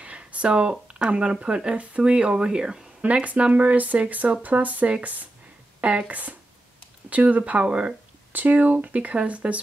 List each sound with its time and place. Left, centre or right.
0.0 s speech: right
3.0 s speech: right
8.3 s speech: right